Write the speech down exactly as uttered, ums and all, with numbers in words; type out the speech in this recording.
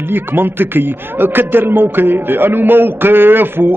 خليك منطقي، قدر الموقف. أنو موقف؟